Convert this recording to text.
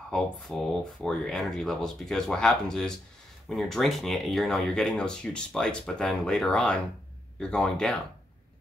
Helpful for your energy levels, because what happens is when you're drinking it, you're getting those huge spikes, but then later on you're going down.